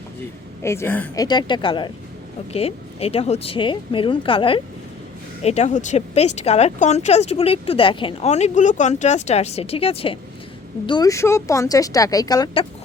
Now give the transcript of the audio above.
জি। এই যে এটা একটা কালার, ওকে। এটা হচ্ছে মেরুন কালার, এটা হচ্ছে পেস্ট কালার। কন্ট্রাস্টগুলো একটু দেখেন, অনেকগুলো কন্ট্রাস্ট আসছে, ঠিক আছে? 250 টাকা। এই কালারটা।